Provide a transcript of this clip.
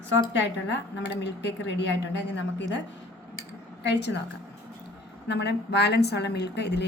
Soft ആയിട്ടുള്ള നമ്മുടെ milk cake ready ആയിട്ടുണ്ട്. ഇനി നമുക്കിത് കഴിച്ചു നോക്കാം. നമ്മുടെ ബാലൻസ് ഉള്ള മിൽക്ക് ഇതിൽ.